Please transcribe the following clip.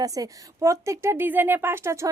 আছে। প্রত্যেকটা ডিজাইনে 5টা 6।